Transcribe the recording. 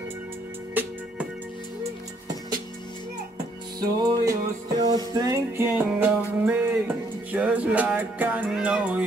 So you're still thinking of me, just like I know.